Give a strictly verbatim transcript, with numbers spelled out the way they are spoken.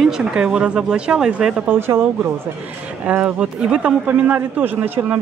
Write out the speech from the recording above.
Зинченко его разоблачала и за это получала угрозы. Э, Вот. И вы там упоминали тоже на черном.